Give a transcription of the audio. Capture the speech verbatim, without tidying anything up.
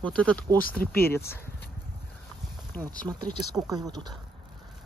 Вот этот острый перец. Вот, смотрите, сколько его тут.